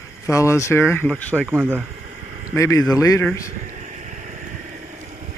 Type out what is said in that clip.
Fellas here, looks like one of the, maybe the leaders.